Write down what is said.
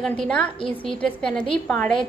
గంటినా ఈ sweet recipe అనేది పాడే.